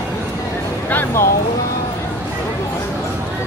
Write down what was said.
梗係冇啦。